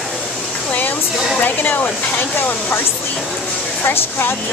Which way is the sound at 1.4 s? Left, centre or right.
Left.